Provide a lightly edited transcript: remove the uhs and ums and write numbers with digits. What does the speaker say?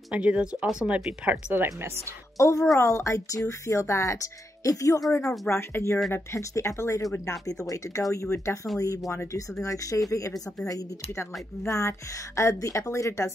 Mind you, those also might be parts that I missed. Overall, I do feel that if you are in a rush and you're in a pinch, the epilator would not be the way to go. You would definitely want to do something like shaving if it's something that you need to be done like that. The epilator does